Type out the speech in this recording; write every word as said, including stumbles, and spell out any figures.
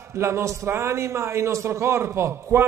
la nostra anima e il nostro corpo.